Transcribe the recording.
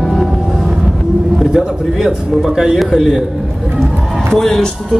Ребята, привет! Мы пока ехали, поняли, что тут